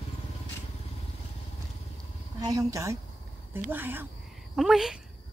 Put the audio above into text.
Có hay không trời? Tìm có hay không? Không biết.